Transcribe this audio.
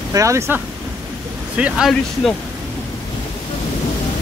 Regardez ça, c'est hallucinant.